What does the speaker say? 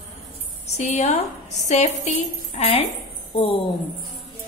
See here, safety and ohm.